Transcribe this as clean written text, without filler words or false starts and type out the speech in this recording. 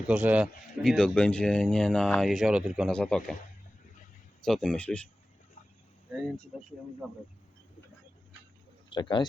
Tylko że widok będzie nie na jezioro, tylko na zatokę. Co ty myślisz? Ja nie wiem, czy da się ją zabrać. Czekaj.